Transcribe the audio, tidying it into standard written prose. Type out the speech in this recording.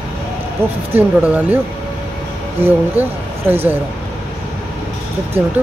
இப்போது fifth யூனிட்டோட value இங்கே உங்களுக்கு ரைஸ் ஆயிரும். Fifth unit.